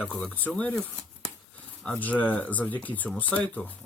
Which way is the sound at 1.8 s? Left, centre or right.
Centre.